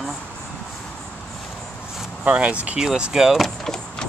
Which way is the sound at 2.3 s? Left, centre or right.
Right.